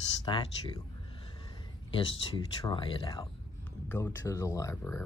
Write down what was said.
Statue is to try it out. Go to the library.